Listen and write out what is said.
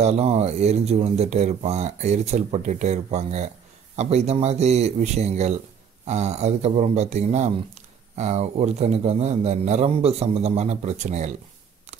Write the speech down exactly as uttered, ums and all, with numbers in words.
எரிஞ்சு விழுந்துகிட்டே இருப்பான், எரிச்சல் பட்டுகிட்டே இருப்பாங்க. அப்போ இந்த மாதிரி விஷயங்கள். அதுக்கப்புறம் பார்த்திங்கன்னா ஒருத்தனுக்கு வந்து இந்த நரம்பு சம்மந்தமான பிரச்சனைகள்.